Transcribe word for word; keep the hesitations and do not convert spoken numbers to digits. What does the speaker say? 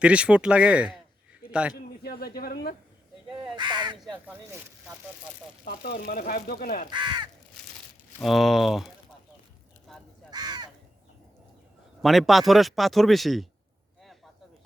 তিরিশ ফুট লাগে তাই। নিচে আর যাইতে পারেন না। পাথর মানে ফাইভ দোকান আর। ও, মানে পাথরের পাথর বেশি।